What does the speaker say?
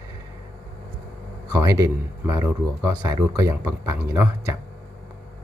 ขอให้เด่นมารัวๆก็สายรูดก็ยังปังๆอยู่เนาะจับ